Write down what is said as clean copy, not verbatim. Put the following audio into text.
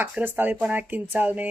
करस्ताळेपणा किंचाळणे.